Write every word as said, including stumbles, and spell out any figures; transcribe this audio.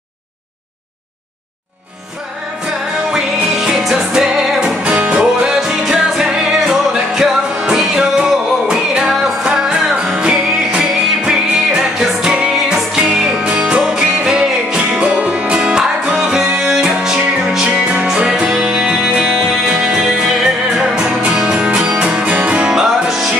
Fun, fun, we hit the stand. 同じ風の中 We know we are fun. 日々 like a skin skin ときめきを運ぶよ Choo choo train. まだ。